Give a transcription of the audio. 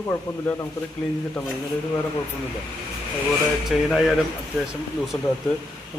കുഴപ്പമൊന്നുമില്ല, നമുക്കത് ക്ലീൻ ചെയ്തിട്ടാൽ മതി. നിലവിൽ വേറെ കുഴപ്പമൊന്നുമില്ല. അതുപോലെ ചെയിനായാലും അത്യാവശ്യം ലൂസുണ്ട്. അകത്ത്.